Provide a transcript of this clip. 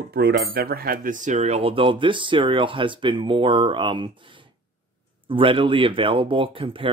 Brut. I've never had this cereal, although this cereal has been more readily available compared.